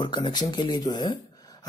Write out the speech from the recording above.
और कनेक्शन के लिए जो है।